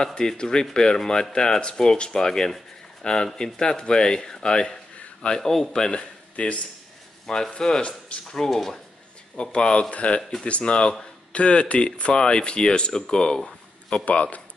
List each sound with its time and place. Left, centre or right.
0.0 s speech: centre
5.4 s speech: centre
5.7 s speech: left
7.2 s speech: centre
9.4 s speech: left
14.0 s speech: left